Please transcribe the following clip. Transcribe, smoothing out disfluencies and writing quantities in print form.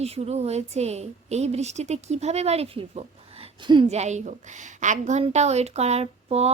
শুরু হয়েছে, এই বৃষ্টিতে কিভাবে বাড়ি ফিরবো? যাই হোক, 1 ঘন্টা ওয়েট করার পর।